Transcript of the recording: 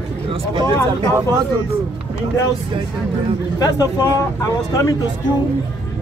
Of all Aluta forces in Delta. First of all, I was coming to school.